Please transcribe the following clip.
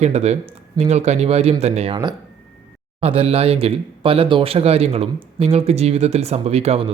േണ്ടത് നിങ്ങൾക്ക് അനിവാര്യം തന്നെയാണ്. അതല്ല എങ്കിൽ പല ദോഷകാര്യങ്ങളും നിങ്ങൾക്ക് ജീവിതത്തിൽ സംഭവിക്കാവുന്നതാണ്.